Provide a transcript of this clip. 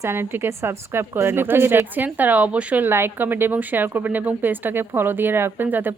চ্যানেলটিকে সাবস্ক্রাইব করে নেবেন। থেকে দেখছেন তারা অবশ্যই লাইক, কমেন্ট এবং শেয়ার করবেন এবং পেজটাকে ফলো দিয়ে রাখবেন যাতে।